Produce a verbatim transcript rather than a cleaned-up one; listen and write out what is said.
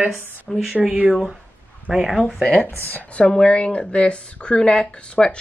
Let me show you my outfits. So I'm wearing this crew neck sweatshirt.